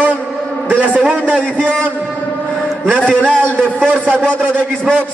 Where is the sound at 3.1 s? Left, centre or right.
Centre.